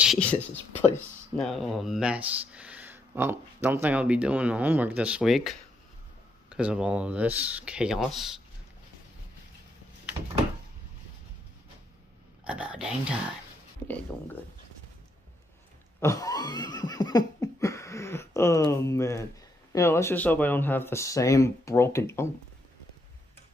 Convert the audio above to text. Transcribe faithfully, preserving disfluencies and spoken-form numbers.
Jesus, this place is now a mess. Well, don't think I'll be doing the homework this week because of all of this chaos. About dang time. Yeah, doing good. Oh, oh man. You know, let's just hope I don't have the same broken... Oh.